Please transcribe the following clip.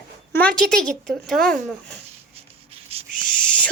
Markete gittim, tamam mı?